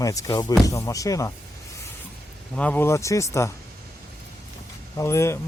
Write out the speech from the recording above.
Німецька обична машина. Вона була чиста, але.